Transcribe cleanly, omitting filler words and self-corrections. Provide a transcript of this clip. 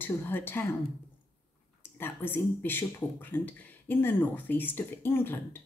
To her town. That was in Bishop Auckland in the northeast of England.